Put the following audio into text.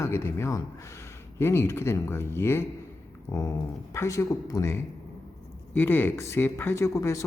하게 되면 얘는 이렇게 되는 거야. 2의 8제곱분의 1의 x의 8제곱에서.